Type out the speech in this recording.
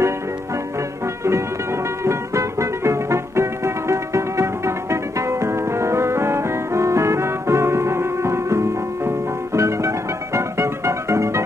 (no speech)